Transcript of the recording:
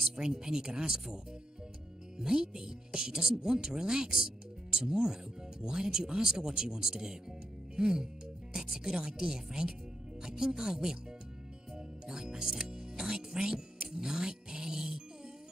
Friend Penny could ask for. Maybe she doesn't want to relax. Tomorrow, why don't you ask her what she wants to do? That's a good idea, Frank. I think I will. Night, Buster. Night, Frank. Night, Penny.